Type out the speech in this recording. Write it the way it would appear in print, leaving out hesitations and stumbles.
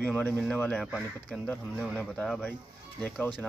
हमारे मिलने वाले हैं पानीपत के अंदर, हमने उन्हें बताया भाई देखा उस।